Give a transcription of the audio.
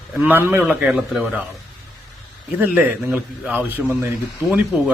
നന്മയുള്ള കേരളത്തിലെ ഒരാൾ, ഇതല്ലേ നിങ്ങൾക്ക് ആവശ്യമെന്ന് എനിക്ക് തോന്നിപ്പോവുക.